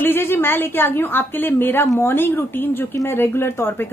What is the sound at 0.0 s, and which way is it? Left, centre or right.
A woman's voice, left.